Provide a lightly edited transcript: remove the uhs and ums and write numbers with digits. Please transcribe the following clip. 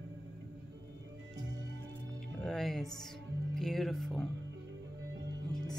That is beautiful. You can